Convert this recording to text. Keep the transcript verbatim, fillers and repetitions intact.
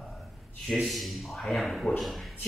学习、涵养的过程。